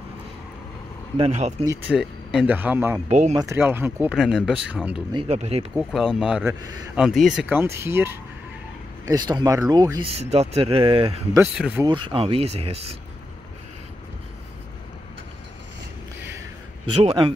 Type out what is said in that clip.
Men gaat niet in de Gamma bouwmateriaal gaan kopen en een bus gaan doen. Nee, dat begrijp ik ook wel. Maar aan deze kant hier is toch maar logisch dat er busvervoer aanwezig is. Zo, en